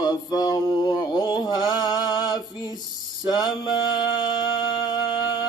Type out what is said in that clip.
وفرعها في السماء.